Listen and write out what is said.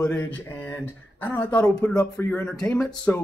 Footage, and I don't know, I thought I would put it up for your entertainment. So